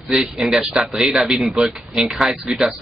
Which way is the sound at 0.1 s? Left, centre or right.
Centre.